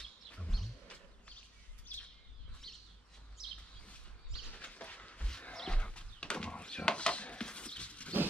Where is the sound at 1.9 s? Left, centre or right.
Left.